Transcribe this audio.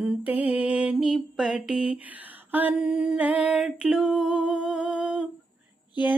నిప్పటి అన్నట్లు.